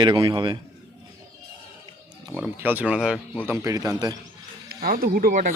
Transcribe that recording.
এরকমই হবে। আমার খেয়াল ছিল না, ধর বলতাম পেটিতে আনতে। আমার তো হুটো পাটা।